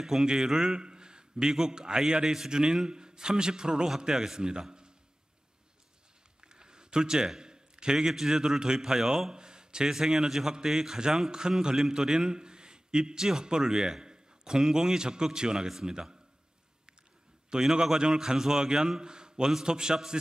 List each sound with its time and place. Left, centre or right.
0.0 s a man's voice: centre
0.7 s a sound: centre
1.5 s a man's voice: centre
6.4 s a sound: right
7.3 s a man's voice: centre
17.5 s a man's voice: centre